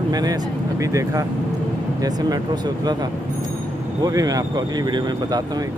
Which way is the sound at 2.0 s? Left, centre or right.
Right.